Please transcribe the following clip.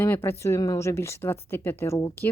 Ми працюємо вже більше 25 років.